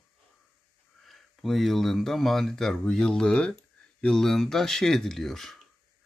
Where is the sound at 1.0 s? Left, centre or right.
Centre.